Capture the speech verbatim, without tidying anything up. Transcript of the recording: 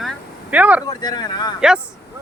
Fever. Yes.